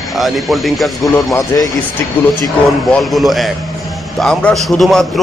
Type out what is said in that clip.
Nipple ড্রিঙ্কার্সগুলোর মাঝে স্টিকগুলো চিকন, বলগুলো এক। তো আমরা শুধুমাত্র